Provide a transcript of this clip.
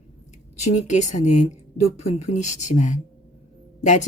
주님께서는 높은 분이시지만 낮은